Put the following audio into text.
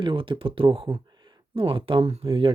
Потроху. Ну, а там, як.